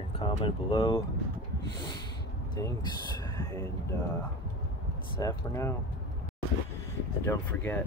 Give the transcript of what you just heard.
And comment below. Thanks, and that's that for now. And don't forget,